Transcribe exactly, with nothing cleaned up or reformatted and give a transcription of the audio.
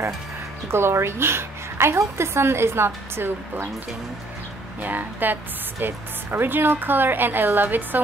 Glory. I hope the sun is not too blinding. Yeah, that's its original color and I love it so.